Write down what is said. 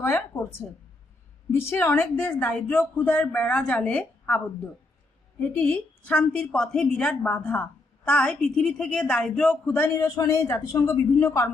বাস্তবায়ন করছে। বিশ্বের অনেক দেশ দারিদ্র্য ও ক্ষুধার বেড়াজালে আবদ্ধ। এটি শান্তির পথে বিরাট বাধা। তাই পৃথিবী থেকে দারিদ্র্য ও ক্ষুধা নিরসনে জাতিসংঘ বিভিন্ন।